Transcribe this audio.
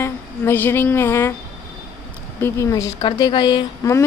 Measuring में है, BP major कर देगा ये। मम्मी।